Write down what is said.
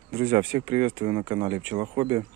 Друзья, всех приветствую на канале Пчелохобби.